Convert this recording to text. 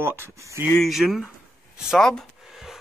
Fusion sub.